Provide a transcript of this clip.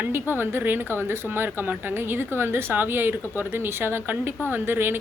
கண்டிப்பாக வந்து ரேணுகா வந்து சும்மா இருக்க மாட்டாங்க. இதுக்கு வந்து சாவியாக இருக்க போகிறது நிஷா தான். கண்டிப்பாக வந்து ரேணுகா.